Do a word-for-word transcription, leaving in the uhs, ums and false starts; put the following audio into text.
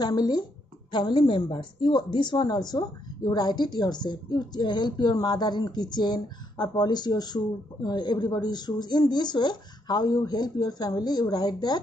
Family family members. You this one also you write it yourself. You help your mother in kitchen or polish your shoe, uh, everybody's shoes. In this way, how you help your family, you write that.